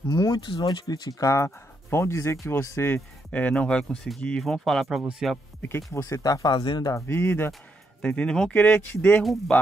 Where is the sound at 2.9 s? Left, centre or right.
Centre.